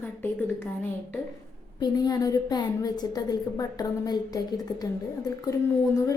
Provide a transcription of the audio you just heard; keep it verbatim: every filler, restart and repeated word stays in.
Cut ചെയ്തെടുക്കാനായിട്ട്. പിന്നെ ഞാനൊരു പാൻ വെച്ചിട്ട് അതിലേക്ക് ബട്ടർ ഒന്ന് മെൽറ്റാക്കി എടുത്തിട്ടുണ്ട്. അതിലേക്കൊരു മൂന്ന്.